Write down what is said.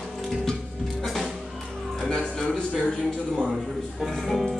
And that's no disparaging to the monitors.